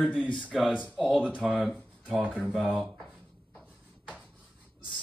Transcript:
These guys all the time talking about.